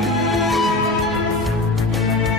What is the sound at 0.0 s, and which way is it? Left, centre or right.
Music, centre.